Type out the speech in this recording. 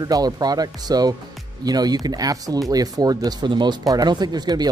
$100 product, so you know, you can absolutely afford this for the most part. I don't think there's going to be a